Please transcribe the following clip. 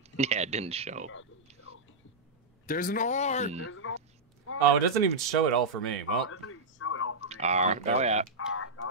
Yeah, it didn't show. There's an R. Oh, it doesn't even show it all for me. Well, R. Oh yeah.